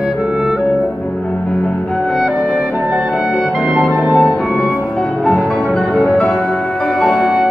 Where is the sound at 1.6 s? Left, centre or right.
Centre.